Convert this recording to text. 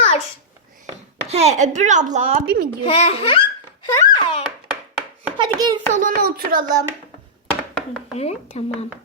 He, öbür abla abi mi diyorsun? He. Hadi gelin salona oturalım. Hı, tamam.